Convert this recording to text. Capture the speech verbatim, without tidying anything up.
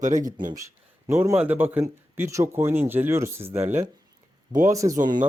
Gitmemiş. Normalde bakın, birçok coin'i inceliyoruz sizlerle. Boğa sezonunda.